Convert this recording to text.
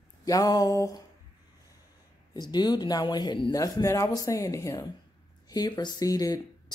Y'all, this dude did not want to hear nothing that I was saying to him. He proceeded.